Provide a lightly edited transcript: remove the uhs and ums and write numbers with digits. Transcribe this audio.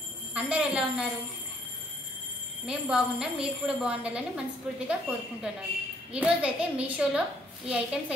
అందరు ఎలా ఉన్నారు? మేము బాగున్నాం, మీరు కూడా బాగుండాలని మనస్ఫూర్తిగా కోరుకుంటున్నాను. ఈరోజు అయితే మీషోలో ఈ ఐటమ్స్.